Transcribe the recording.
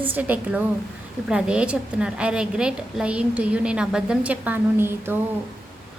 టెక్లో. ఇప్పుడు అదే చెప్తున్నారు. I regret lying to you. నేను అబద్ధం చెప్పాను నీతో.